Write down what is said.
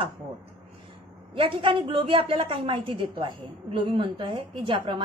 आहोत. या ठिकाणी ग्लोबी आपल्याला काही माहिती देतो आहे. ग्लोबी म्हणतो आहे की ज्याप्रमाणे.